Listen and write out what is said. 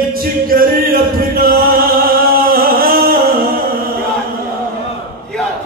कर अपना।